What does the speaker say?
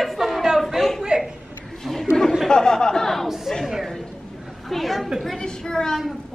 Slowing down real quick. I'm scared. I am pretty sure I'm a